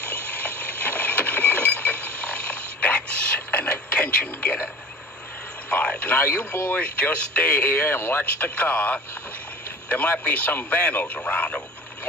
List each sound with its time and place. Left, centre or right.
0.4 s clink: left
3.3 s radio: left
5.7 s radio: left
6.5 s speech: left
6.8 s speech: left
7.6 s speech: left
8.5 s speech: left
11.2 s frog: left